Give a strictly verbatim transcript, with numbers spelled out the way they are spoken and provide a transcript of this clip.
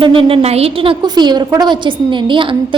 నిన్న నైట్ నాకు ఫీవర్ కూడా వచ్చేసిందండి. అంత.